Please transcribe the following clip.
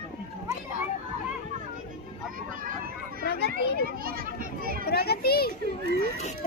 प्रगती, प्रगती.